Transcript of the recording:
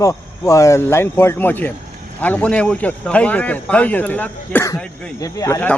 Line ફોલ્ટમાં છે. આ લોકોને એવું કે થઈ જશે, થઈ જશે.